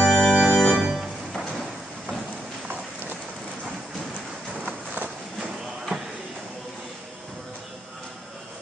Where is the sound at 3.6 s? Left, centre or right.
Centre.